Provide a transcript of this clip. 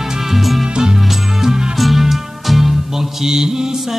បងជីងសែ។